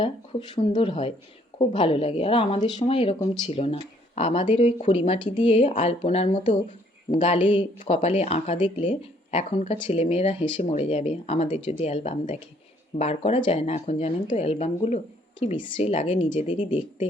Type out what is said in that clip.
খুব সুন্দর হয়, খুব ভালো লাগে। আর আমাদের সময় এরকম ছিল না। আমাদের ওই খড়িমাটি দিয়ে আলপনার মতো গালে কপালে আঁকা দেখলে এখনকার ছেলেমেয়েরা হেসে মরে যাবে আমাদের যদি অ্যালবাম দেখে। বার করা যায় না এখন, জানেন তো, অ্যালবামগুলো কি বিশ্রী লাগে নিজেদেরই দেখতে।